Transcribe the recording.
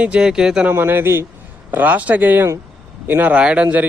జయకేతనం అనేది రాష్ట్ర గేయం ఈయన రాయడం జరిగింది.